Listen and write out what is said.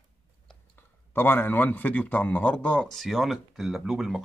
طبعا عنوان الفيديو بتاع النهارده صيانة اللبلوب.